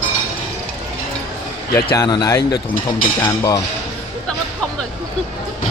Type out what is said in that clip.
យកចានអូនឯងដូចធំធំជាងចានបង តែមកធំទៅ។